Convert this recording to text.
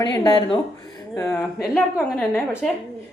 ഉണ്ടായിരുന്നു. എല്ലാവർക്കും അങ്ങനെ തന്നെ. പക്ഷേ.